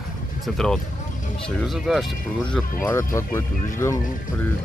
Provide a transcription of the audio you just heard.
Централата? Съюза, да, ще продължи да помага. Това, което виждам при